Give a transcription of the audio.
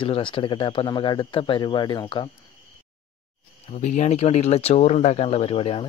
Rest എടുക്കട്ടെ. അപ്പോൾ നമുക്ക് അടുത്ത പരിപാടി നോക്കാം. അപ്പോൾ ബിരിയാണിക്ക് വേണ്ടിയിട്ടുള്ള ചോറുണ്ടാക്കാനുള്ള പരിപാടിയാണ്.